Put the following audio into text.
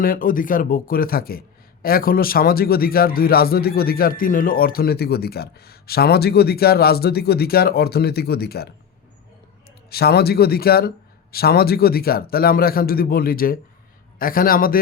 অধিকার ভোগ করে থাকে। এক হলো সামাজিক অধিকার, দুই রাজনৈতিক অধিকার, তিন হলো অর্থনৈতিক অধিকার। সামাজিক অধিকার, রাজনৈতিক অধিকার, অর্থনৈতিক অধিকার। সামাজিক অধিকার, সামাজিক অধিকার। তাহলে আমরা এখন যদি বলি যে এখানে আমাদের।